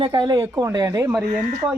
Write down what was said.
కాయలే ఎక్కువ ఉండయండి. మరి ఎందుకో.